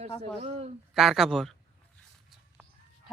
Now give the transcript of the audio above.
কার কাপড়?